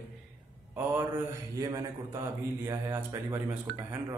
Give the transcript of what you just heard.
और ये मैंने कुर्ता अभी लिया है, आज पहली बारी मैं इसको पहन रहा हूँ।